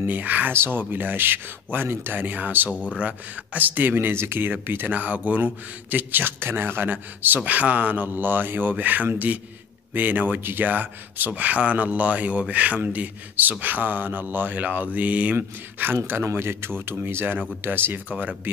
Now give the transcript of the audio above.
Haasawa bilaash waan hin taane haasawurra as deebinee zikrii Rabbii tana haa goonu. Jecha akkanaa kana subhaanallaahi wabihamdi meena wajjijaa, subhaanallaahi wabihamdi, subhaanallaahi alcaziim. Hanqanuma jechuutu miizaana guddaa siif qaba Rabbii.